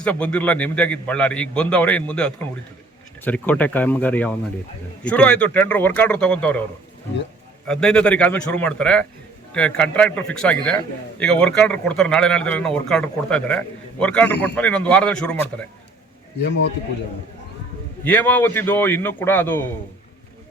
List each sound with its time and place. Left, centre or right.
0.0 s a man's voice: centre
7.7 s a man's voice: centre
16.4 s a man's voice: left
18.0 s a man's voice: centre